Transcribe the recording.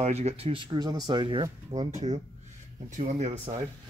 You got two screws on the side here, 1, 2, and 2 on the other side.